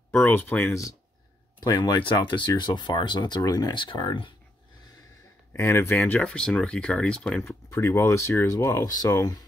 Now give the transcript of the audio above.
Burrow's playing lights out this year so far, so that's a really nice card. And a Van Jefferson rookie card. He's playing pretty well this year as well. So